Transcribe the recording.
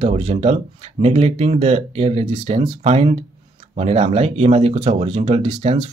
The horizontal, neglecting the air resistance, find भनेर हामीलाई एमा दिएको छ होरिजेन्टल डिस्टेन्स।